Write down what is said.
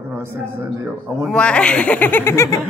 Organized incendio. I wonder Why?